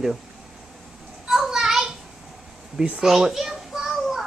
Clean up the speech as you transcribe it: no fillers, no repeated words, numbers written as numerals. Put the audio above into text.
Do. All right. Be slow.